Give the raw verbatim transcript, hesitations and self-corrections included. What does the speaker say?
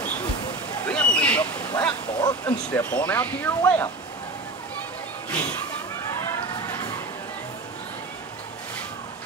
Then lift up the lap bar and step on out to your left.